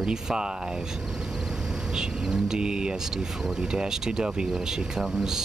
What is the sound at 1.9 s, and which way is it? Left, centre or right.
Speech, right.